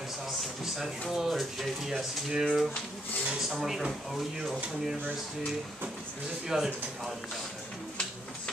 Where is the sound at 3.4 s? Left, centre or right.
Centre.